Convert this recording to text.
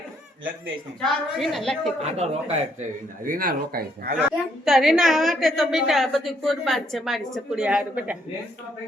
લખ દઈશું. રીના લખી. આ તો રોકાય જ છે રીના, રીના રોકાય છે. હાલો. તો રીના માટે તો બેટા બધું કુરબાન છે મારી ચકુડી હારું બેટા.